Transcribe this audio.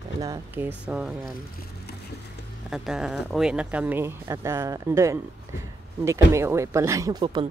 Lalaki. So, ayan. At uwi na kami. At hindi kami uwi pala yung pupunta.